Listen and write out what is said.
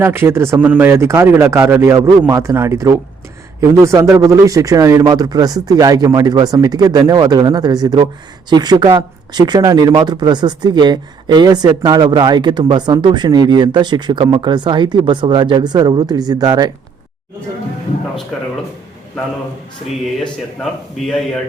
ಕ್ಷೇತ್ರ ಸಮನ್ವಯ ಅಧಿಕಾರಿಗಳ ಕಾರ್ಯಾಲಯ ಅವರು ಮಾತನಾಡಿದರು. ಈ ಒಂದು ಸಂದರ್ಭದಲ್ಲಿ ಶಿಕ್ಷಣ ನಿರ್ಮಾತೃ ಪ್ರಶಸ್ತಿಗೆ ಆಯ್ಕೆ ಮಾಡಿರುವ ಸಮಿತಿಗೆ ಧನ್ಯವಾದಗಳನ್ನು ತಿಳಿಸಿದರು. ಶಿಕ್ಷಣ ನಿರ್ಮಾತೃ ಪ್ರಶಸ್ತಿಗೆ ಎಎಸ್ ಯತ್ನಾಳ್ ಅವರ ಆಯ್ಕೆ ತುಂಬಾ ಸಂತೋಷ ನೀಡಿದೆ ಅಂತ ಶಿಕ್ಷಕ, ಮಕ್ಕಳ ಸಾಹಿತಿ ಬಸವರಾಜ ಅಗಸರ್ ಅವರು ತಿಳಿಸಿದ್ದಾರೆ. ನಮಸ್ಕಾರಗಳು. ನಾನು ಶ್ರೀ ಎ.ಎಸ್. ಯತ್ನಾಳ್, BIR.